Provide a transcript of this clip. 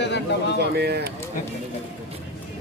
స్వామి.